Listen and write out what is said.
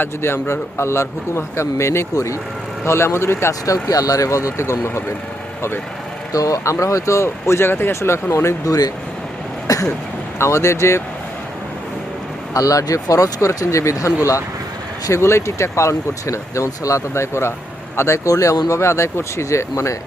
যদি আমরা আল্লাহর হুকুম আহকাম মেনে করি, তাহলে আমাদের ওই কাজটাও কি আল্লাহর ইবাদতে গণ্য হবে। তো আমরা হয়তো ওই জায়গা থেকে আসলে এখন অনেক দূরে। আমাদের যে আল্লাহর যে ফরজ করেছেন যে বিধানগুলা, সেগুলাই ঠিকঠাক পালন করছে না। যেমন সালাত আদায় করা, আদায় করলে এমনভাবে আদায় করছি যে মানে